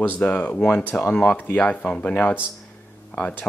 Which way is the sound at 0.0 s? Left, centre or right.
Left.